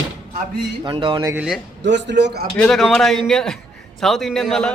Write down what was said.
अभी ठंडा होने के लिए। दोस्त लोग, ये देख हमारा इंडियन, साउथ इंडियन वाला।